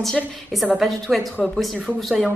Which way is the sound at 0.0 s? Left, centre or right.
Centre.